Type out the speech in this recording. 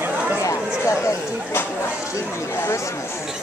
Yeah. He's got that deeper voice. Jiminy Christmas.